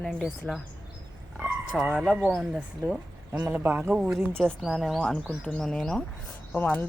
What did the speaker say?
అండి అసలు చాలా బాగుంది. అసలు మిమ్మల్ని బాగా ఊరించేస్తున్నానేమో అనుకుంటున్నాను నేను.